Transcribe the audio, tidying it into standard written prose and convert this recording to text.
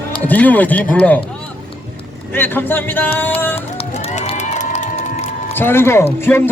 네 이름 왜 네 몰라? 네, 감사합니다. 자, 그리고 귀염.